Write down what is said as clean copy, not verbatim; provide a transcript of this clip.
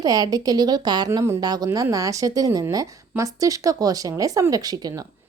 റാഡിക്കലുകൾ കാരണമുണ്ടാകുന്ന നാശത്തിൽ നിന്ന് മസ്തിഷ്ക കോശങ്ങളെ സംരക്ഷിക്കുന്നു.